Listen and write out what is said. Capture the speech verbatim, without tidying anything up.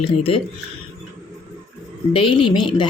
இது. டெய்லியுமே இந்த.